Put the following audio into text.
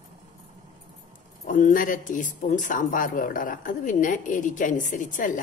1.5 teaspoon sambar powder. അത് പിന്നെ എരിക്കനുസരിച്ചല്ല.